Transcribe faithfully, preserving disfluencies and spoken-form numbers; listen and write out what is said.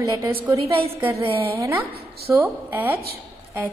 Letters को revise कर रहे हैं, है ना। So H H.